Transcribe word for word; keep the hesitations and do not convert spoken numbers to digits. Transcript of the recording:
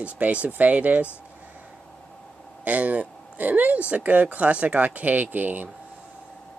Space Invaders, and, and it's a good classic arcade game.